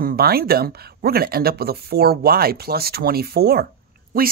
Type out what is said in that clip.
Combine them, we're going to end up with a 4y plus 24. We